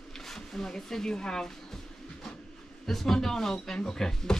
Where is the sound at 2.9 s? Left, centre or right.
Centre.